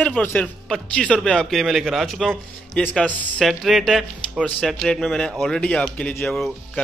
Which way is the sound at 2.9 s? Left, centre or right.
Centre.